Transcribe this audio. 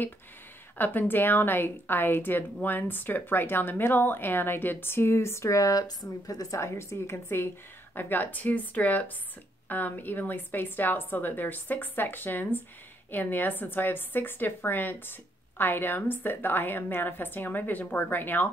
Up and down, I did one strip right down the middle, and I did two strips. Let me put this out here so you can see. I've got two strips evenly spaced out so that there's six sections in this. And so I have six different items that I am manifesting on my vision board right now.